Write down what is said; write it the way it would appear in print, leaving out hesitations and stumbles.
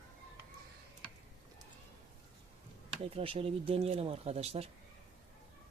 Tekrar şöyle bir deneyelim arkadaşlar.